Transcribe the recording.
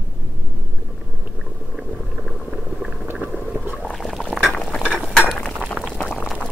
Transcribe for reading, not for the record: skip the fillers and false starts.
(no speech)